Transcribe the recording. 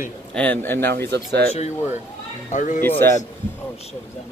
And now he's upset. I'm sure you were. I really was. He's sad. Oh shit, is that